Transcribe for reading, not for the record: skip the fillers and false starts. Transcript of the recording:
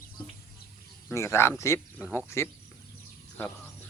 นี่ก็30 60ครับ